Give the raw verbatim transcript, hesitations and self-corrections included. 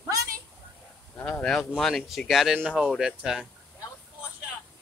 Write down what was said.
Money. Oh, that was money. She got in the hole that time. That was four shots.